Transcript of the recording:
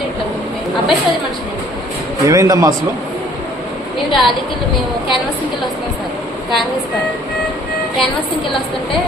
అబ్బాయి చదివి మనిషిని. ఏమైందమ్మా అసలు? మేము ర్యాలీకి, మేము క్యాన్వాసింగ్కి వెళ్ళి వస్తున్నాం సార్. కాంగ్రెస్ పార్టీ క్యాన్వాసింగ్కి వెళ్ళి వస్తుంటే.